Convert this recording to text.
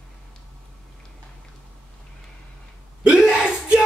Let's go!